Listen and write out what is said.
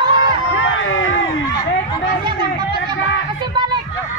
Kasih balik.